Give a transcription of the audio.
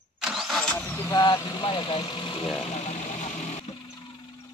Jangan dicoba di rumah ya guys. Iya.